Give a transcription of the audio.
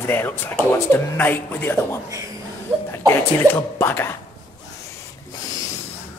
There looks like he wants to mate with the other one. That dirty little bugger.